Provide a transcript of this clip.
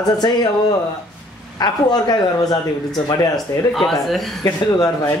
आज चाहिँ अब आफू अर्का घरमा जाँदै हुनुहुन्छ भने जस्तै होइन, केटाको घरमा होइन।